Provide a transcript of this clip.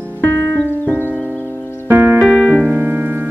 (no speech)